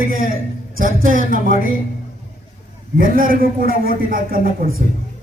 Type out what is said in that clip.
ಚರ್ಚೆಯನ್ನ ಮಾಡಿ ಎಲ್ಲರಿಗೂ ಕೂಡ ಓಟಿನ ಹಕ್ಕನ್ನು ಕೊಡಿಸಿ.